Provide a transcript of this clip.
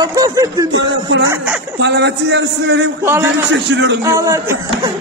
Mahvettin. Parlamentin yarısını vereyim, geri çekiliyorum diyor. Evet.